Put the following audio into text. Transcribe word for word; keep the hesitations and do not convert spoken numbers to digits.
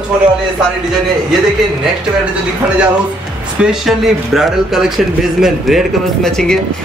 होने वाली है सारी डिजाइन है। ये देखिए नेक्स्ट वैरायटी जो दिखाने जा रहा हूँ, specially bridal collection base में red colour matching है।